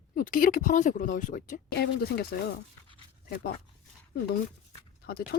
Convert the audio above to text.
이거 어떻게 이렇게 파란색으로 나올 수가 있지? 이 앨범도 생겼어요. 대박. 너무 다들.